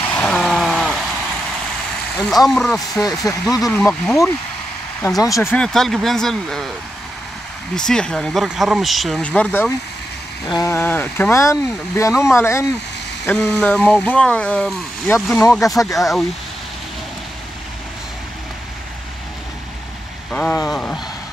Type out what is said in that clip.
الأمر في حدود المقبول، يعني زي ما أنتم شايفين التلج بينزل بيسيح، يعني درجة الحرارة مش باردة قوي. كمان بينم على ان الموضوع يبدو ان هو جه فجأة قوي.